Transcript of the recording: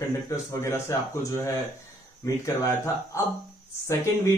Conductors वगैरह से आपको जो है मीट करवाया था। अब सेकेंड।